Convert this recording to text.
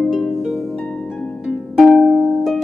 (no speech)